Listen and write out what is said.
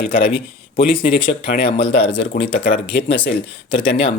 करावी. पोलीस निरीक्षक, ठाणे अंमलदार जर कोणी तक्रार घेत नसेल तर त्यांनी.